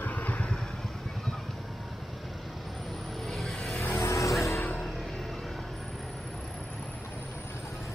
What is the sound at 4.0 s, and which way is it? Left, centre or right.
Music, left.